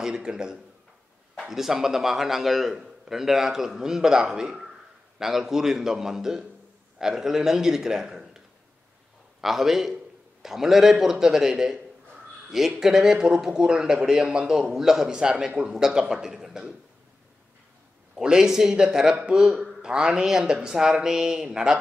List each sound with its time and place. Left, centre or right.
0.0 s a man's voice: centre
9.4 s a man's voice: centre
18.1 s a man's voice: centre